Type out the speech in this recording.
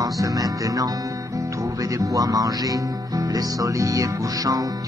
Maintenant, trouver de quoi manger, le soleil est couchant.